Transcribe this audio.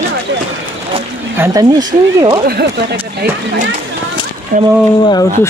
हान त निस्क्यो कि हो। आमा, how to.